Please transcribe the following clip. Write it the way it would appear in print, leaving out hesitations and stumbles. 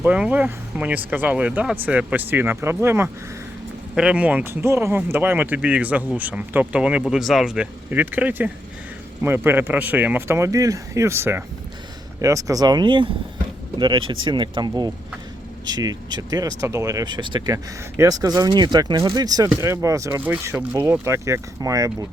BMW. Мені сказали, да, це постійна проблема. Ремонт дорого, давай ми тобі їх заглушимо. Тобто вони будуть завжди відкриті. Ми перепрошуємо автомобіль і все. Я сказав ні. До речі, цінник там був чи 400 доларів, щось таке. Я сказав, ні, так не годиться, треба зробити, щоб було так, як має бути.